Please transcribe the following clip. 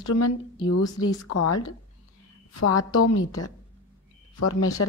Instrument used is called fathometer for measuring.